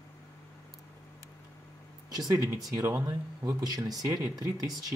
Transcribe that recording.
Часы лимитированы, выпущены серии 3000